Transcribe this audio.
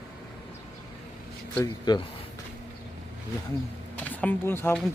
저기 이게 한 3분 4분.